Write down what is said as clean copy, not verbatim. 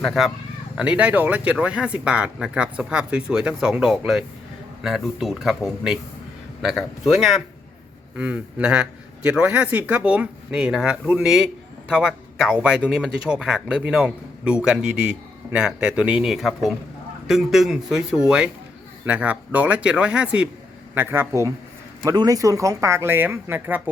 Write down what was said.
นะครับ อันนี้ได้ดอกละ 750 บาทนะครับ สภาพสวยๆทั้ง 2 ดอกเลย นะดูตูดครับผมนี่ นะครับ สวยงาม นะฮะ750 ครับผมนี่นะฮะรุ่นนี้ถ้าว่าเก่าไปตรงนี้มันจะชอบหักเด้อพี่น้องดูกันดีๆนะฮะแต่ตัวนี้นี่ครับผมตึงๆ สวยๆ นะครับ ดอกละ 750 นะครับผมมาดูในส่วนของปากแหลมนะครับ